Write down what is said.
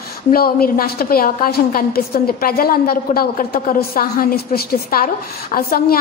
లో మీరు నష్టపోయే అవకాశం కనిపిస్తుంది. ప్రజలందరూ కూడా ఒకరితొకరు ఉత్సాహాన్ని సృష్టిస్తారు.